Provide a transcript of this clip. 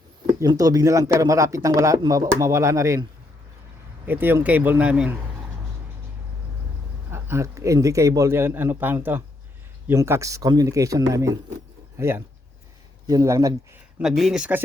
Yung tubig na lang pero malapit nang mawala na rin. Ito yung cable namin. Hindi cable yan, ano paano to? Yung Cox communication namin. Ayan. Yun lang. Naglinis kasi.